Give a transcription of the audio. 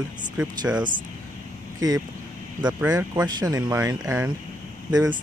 Scriptures. Keep the prayer question in mind and they will.